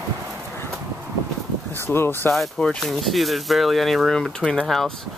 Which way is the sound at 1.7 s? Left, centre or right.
Left.